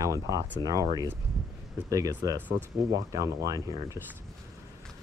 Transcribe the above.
Pots, and they're already as big as this. We'll walk down the line here and just.